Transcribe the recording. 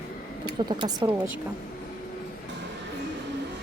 Тобто така сорочка.